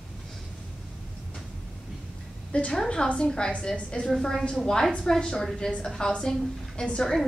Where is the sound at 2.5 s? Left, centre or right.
Left.